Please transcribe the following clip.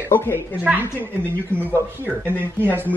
Okay, and then you can move up here, and then he has to move.